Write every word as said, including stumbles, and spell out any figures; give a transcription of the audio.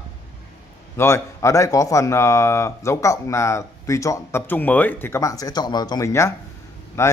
Rồi, ở đây có phần uh, dấu cộng là tùy chọn tập trung mới thì các bạn sẽ chọn vào cho mình nhé. Đây.